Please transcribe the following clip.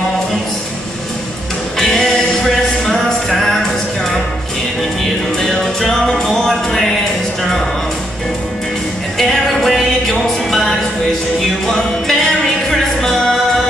Yeah, Christmas time has come. Can you hear the little drummer boy playing his drum? And everywhere you go, somebody's wishing you a Merry Christmas.